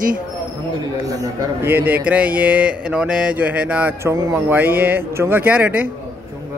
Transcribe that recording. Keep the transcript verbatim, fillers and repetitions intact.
जी ये देख रहे हैं, ये इन्होंने जो है ना चुंग मंगवाई है। चुंगा क्या रेट है?